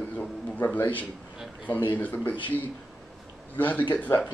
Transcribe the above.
A revelation for me in this film. But you have to get to that point.